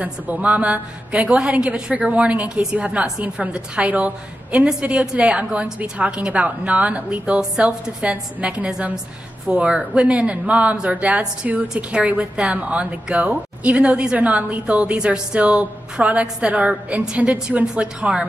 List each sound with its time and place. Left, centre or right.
0.0 s a woman's voice: centre